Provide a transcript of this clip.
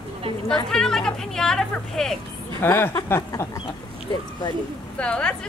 So it's kind of like a piñata for pigs. That's funny. So that's just